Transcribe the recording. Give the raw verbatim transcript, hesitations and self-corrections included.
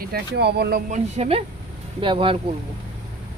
এটাকে অবলম্বন হিসেবে ব্যবহার করব।